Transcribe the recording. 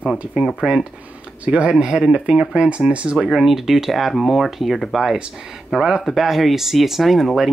Phone with your fingerprint. So you go ahead and head into fingerprints, and this is what you're going to need to do to add more to your device. Now right off the bat here, you see it's not even letting